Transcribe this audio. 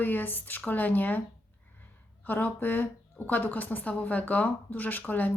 Jest szkolenie choroby układu kostno-stawowego, duże szkolenie.